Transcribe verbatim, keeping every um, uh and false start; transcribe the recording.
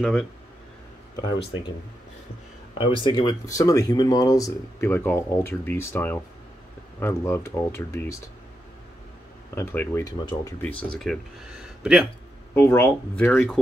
Of it. But I was thinking, I was thinking with some of the human models, it'd be like all Altered Beast style. I loved Altered Beast. I played way too much Altered Beast as a kid. But yeah, overall, very cool.